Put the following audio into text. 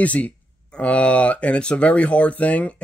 Easy. And it's a very hard thing.